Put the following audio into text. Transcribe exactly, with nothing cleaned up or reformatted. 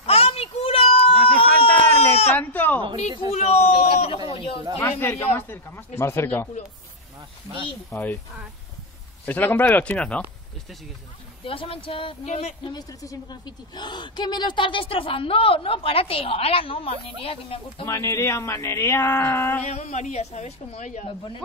¡Ah, mi culo! No hace falta darle tanto. ¡Mi culo! Más cerca, más cerca, más cerca. Más cerca. Más, más. Ahí. Esta es la compra de los chinos, ¿no? Este sí que es de los chinos. Te vas a manchar, no, me, no me destroces el graffiti. ¡Oh! ¡Que me lo estás destrozando! No, párate. ¡Hala, no, manería, que me ha gustado! Manería, manería. Me llamo María, ¿sabes? Como ella.